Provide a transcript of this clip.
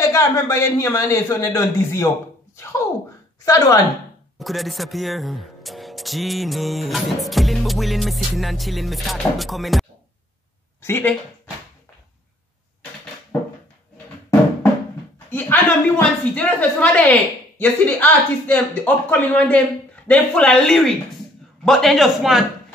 You gotta remember your name and then so they don't dizzy up. Yo, sad one. Could I disappear? Genie, if it's killing me, willing me sitting and chilling, me started becoming. See it there? I know me want see it. You know, some of them, you see the artists them, the upcoming one them, they full of lyrics, but they just want.